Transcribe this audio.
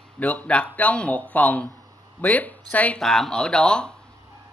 được đặt trong một phòng bếp xây tạm ở đó.